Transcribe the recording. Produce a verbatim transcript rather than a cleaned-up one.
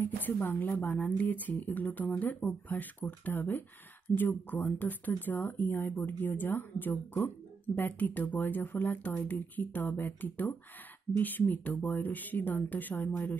কিছু বাংলা বানান দিয়েছি, এগুলো তোমাদের অভ্যাস করতে হবে। যোগ্য, অন্তস্থ জ, ইয় বর্গীয় জ, যোগ্য। ব্যতীত, বয়জফলা তয় দীর্ঘি ত, ব্যতীত। বিস্মিত, বয়রস্যি দন্ত শয়ময়।